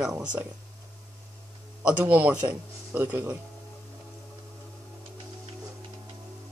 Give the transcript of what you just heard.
No, one second. I'll do one more thing really quickly.